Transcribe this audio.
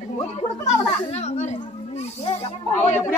ஒதுக்கி கொடுக்கணும் அவனை.